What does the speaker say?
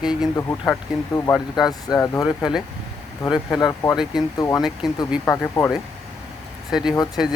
কিন্তু হুটহাট কিন্তু বাড়ির কাজ ধরে ফেলে। ধরে ফেলার পরে কিন্তু অনেক কিন্তু বিপাকে পড়ে। সেটি হচ্ছে।